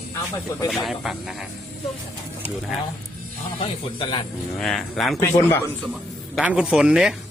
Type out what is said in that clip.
เอาไปฝน ผลไม้ปั่นนะฮะ ดูนะฮะ อ๋อเขาอีฝนตลาด นี่นะฮะร้านคุณฝนป่ะร้านคุณฝนเนี่ย